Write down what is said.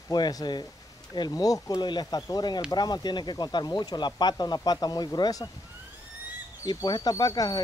Pues el músculo y la estatura en el Brahman tienen que contar mucho, la pata, una pata muy gruesa. Y pues estas vacas